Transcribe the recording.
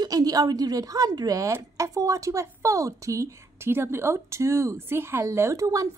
UNDRED red 100, FORTY 40, TWO 2. Say hello to 1.